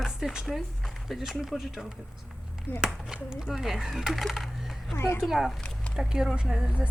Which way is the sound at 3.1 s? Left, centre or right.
Centre.